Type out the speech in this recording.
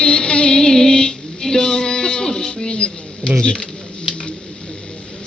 Посмотришь, я не знаю. Подожди.